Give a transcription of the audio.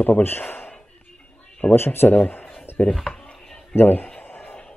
Побольше. Побольше. Все, давай. Теперь делай.